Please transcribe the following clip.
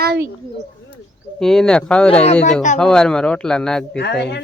આવી ગયું. એને ખવડાવી દીધું, સવારમાં રોટલા નાખ દીધા એને.